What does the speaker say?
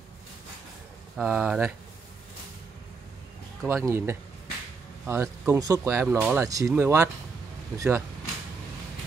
Đây các bác nhìn đây, công suất của em nó là 90W, được chưa?